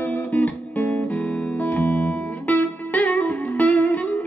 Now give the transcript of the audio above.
(no speech)